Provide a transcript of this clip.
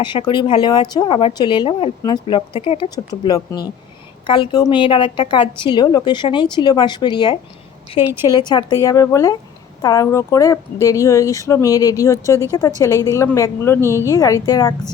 আশা করি ভালো আছো। আবার চলে এলাম আলপনাস ব্লগ থেকে একটা ছোট্ট ব্লগ নিয়ে। কালকেও মেয়ের আর একটা কাজ ছিল, লোকেশনেই ছিল বাঁশবেড়িয়ায়। সেই ছেলে ছাড়তে যাবে বলে তাড়াহুড়ো করে দেরি হয়ে গেছিলো। মেয়ে রেডি হচ্ছে ওদিকে, তা ছেলেই দেখলাম ব্যাগগুলো নিয়ে গিয়ে গাড়িতে রাখছে।